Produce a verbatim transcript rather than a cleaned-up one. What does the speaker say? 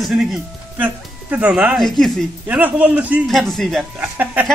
আছে নেকি? পেট পেট নাই। কি কি? এনে খবৰ লৈছি। ফেট আছে এইবাৰ।